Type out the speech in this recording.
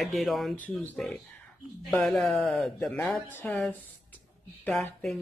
I did on Tuesday. But the math test, that thing.